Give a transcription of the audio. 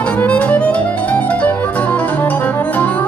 (no speech)